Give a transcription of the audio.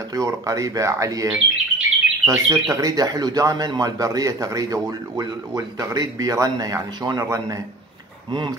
طيور قريبه عليه، فتصير تغريدة حلو دائما مال برية تغريدة، والتغريد بيرنه، يعني شلون الرنه؟ مو.